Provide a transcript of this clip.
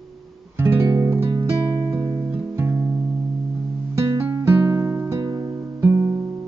(no speech)